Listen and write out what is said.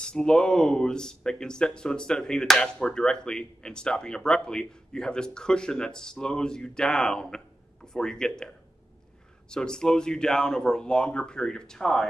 Slows, like instead of hitting the dashboard directly and stopping abruptly, you have this cushion that slows you down before you get there. So it slows you down over a longer period of time.